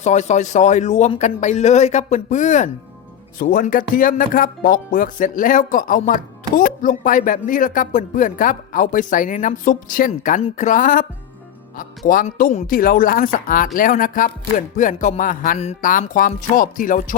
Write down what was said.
ซอยซอยซอยรวมกันไปเลยครับเพื่อนๆ ส่วนกระเทียมนะครับ ปอกเปลือกเสร็จแล้วก็เอามาทุบลงไปแบบนี้แหละครับเพื่อนๆครับ เอาไปใส่ในน้ำซุปเช่นกันครับ ผักกวางตุ้งที่เราล้างสะอาดแล้วนะครับ เพื่อนๆก็มาหั่นตามความชอบที่เราช